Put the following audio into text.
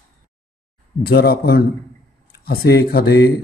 जर आपण असे एखादे